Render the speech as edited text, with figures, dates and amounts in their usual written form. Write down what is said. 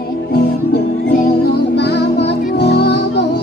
Don't tell all about my trouble.